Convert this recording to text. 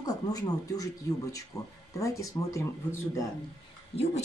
Как нужно утюжить юбочку. Давайте смотрим вот сюда. Юбочка.